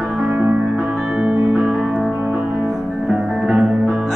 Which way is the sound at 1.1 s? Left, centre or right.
Centre.